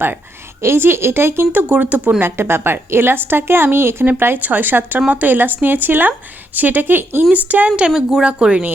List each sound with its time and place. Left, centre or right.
0.6 s speech: right
1.6 s speech: right
2.2 s a woman's voice: right
4.4 s a woman's voice: right
4.9 s a woman's voice: right
7.8 s speech: centre